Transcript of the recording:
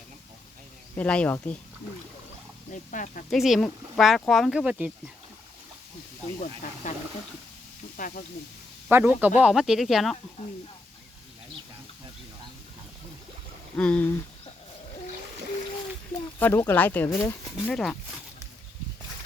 ไปไล่ออกติ ในป้าผัก จังซี่มันปลาคอมันคือบ่ติด ผมบวชผักกันแล้วก็ปลาผักบุ้ง ปลาดุกก็บ่ออกมาติดจักเที่ยเนาะ อืม อืม ปลาดุกก็หลายเติบไปเลยมันได้ละ